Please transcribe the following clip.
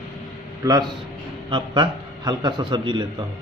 Plus आपका हल्का सा सब्जी लेता हूँ।